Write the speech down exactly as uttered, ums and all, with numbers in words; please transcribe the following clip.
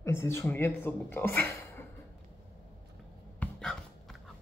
Es sieht schon jetzt so gut aus.